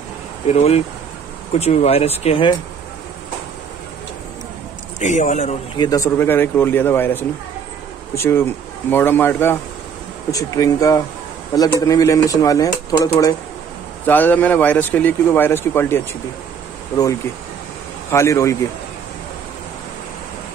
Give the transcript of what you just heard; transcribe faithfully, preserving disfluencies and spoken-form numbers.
ये रोल कुछ वायरस के हैं, ये वाला रोल, ये दस रुपये का एक रोल लिया था वायरस ने। कुछ मॉडर्न मार्ट का, कुछ ट्रिंग का, मतलब जितने भी लेमिनेशन वाले हैं थोड़े थोड़े। ज़्यादातर मैंने वायरस के लिए, क्योंकि वायरस की क्वालिटी अच्छी थी रोल की, खाली रोल की।